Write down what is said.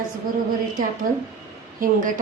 त्याचबरोबर इथे आपण हिंग.